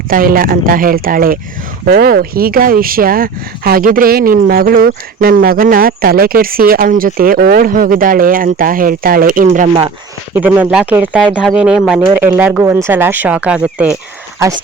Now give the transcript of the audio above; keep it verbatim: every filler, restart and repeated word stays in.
ಇಲ್ಲ ಅಂತ ಹೇಳ್ತಾಳೆ. ಓ, ಹೀಗ ವಿಷಯ? ಹಾಗಿದ್ರೆ ನಿನ್ ಮಗಳು ನನ್ನ ಮಗನ ತಲೆ ಕೆಡಿಸಿ ಅವನ ಜೊತೆ ಓಡ್ ಹೋಗಿದ್ದಾಳೆ ಅಂತ ಹೇಳ್ತಾಳೆ ಇಂದ್ರಮ್ಮ. ಇದನ್ನೆಲ್ಲ ಕೇಳ್ತಾ ಇದ್ದ ಹಾಗೇನೆ ಮನೆಯವ್ರ ಎಲ್ಲರಿಗೂ ಒಂದ್ಸಲ ಶಾಕ್ ಆಗುತ್ತೆ. ಅಷ್ಟೇ.